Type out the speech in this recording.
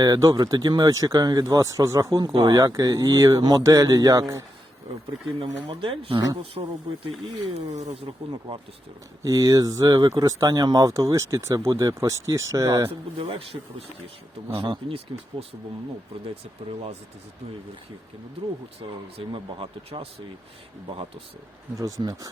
Добре, тоді ми очікуємо від вас розрахунку, Да. як і моделі, як Прикинемо модель, що робити, і розрахунок вартості робити. І з використанням автовишки це буде простіше. Да, це буде легше і простіше, тому що альпіністським способом, ну, прийдеться перелазити з одної верхівки на другу, це займе багато часу і багато сил. Зрозумів.